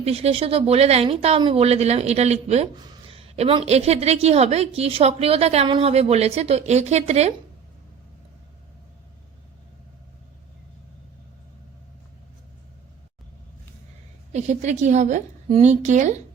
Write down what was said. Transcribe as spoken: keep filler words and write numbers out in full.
বিশ্লেষ্য তো বলে দেয়নি, তাও আমি বলে দিলাম, এটা লিখবে। এবং এক্ষেত্রে কি হবে, কি সক্রিয়তা কেমন হবে বলেছে। তো এক্ষেত্রে এক্ষেত্রে কি হবে, নিকেল।